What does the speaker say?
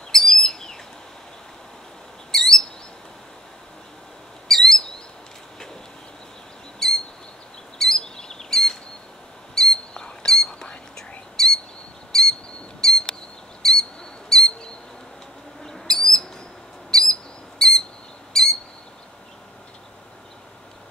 Oh, don't go behind a tree.